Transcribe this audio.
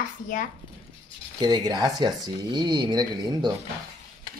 Qué desgracia, sí. Mira qué lindo.